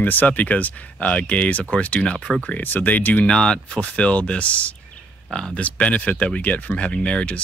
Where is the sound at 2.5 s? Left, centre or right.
Left.